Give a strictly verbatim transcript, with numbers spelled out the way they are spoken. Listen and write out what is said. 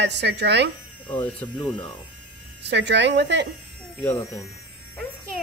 Start drawing. Oh, it's a blue now. Start drawing with it. يلا تاني. I'm scared.